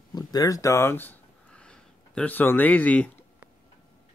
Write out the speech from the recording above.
Look, there's dogs. They're so lazy.